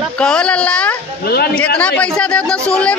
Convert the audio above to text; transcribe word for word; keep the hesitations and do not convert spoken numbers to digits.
कहो लल्ला, जितना पैसा दे उतना सुन ले।